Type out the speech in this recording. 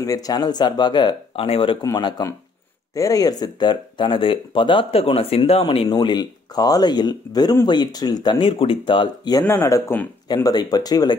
Channel சார்பாக அனைவருக்கும் வணக்கம். தேரையர் சித்தர் தனது பதார்த்த குண சிந்தாமணி நூலில் காலையில் வெறும் வயிற்றில் தண்ணீர் குடித்தால் என்ன நடக்கும் என்பதை பற்றி.